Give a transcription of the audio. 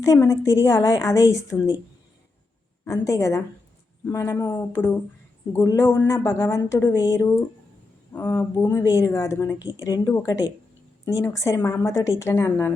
మనకు తిరిగి అలా అదే ఇస్తుంది. అంతే కదా. మనము ఇప్పుడు గుళ్ళో ఉన్న భగవంతుడు వేరు, భూమి వేరు కాదు, మనకి రెండు ఒకటే. నేను ఒకసారి మా అమ్మతోటి ఇట్లనే అన్నాను.